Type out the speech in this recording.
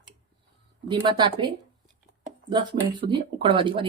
ધીમા તાપે 10 મિનિટ સુધી ઉકળવા દેવાની.